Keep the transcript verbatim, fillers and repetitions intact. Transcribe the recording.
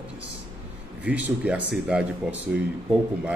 Visto que a cidade possui pouco mais.